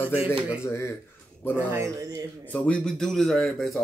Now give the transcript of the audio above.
But so we do this right here based off.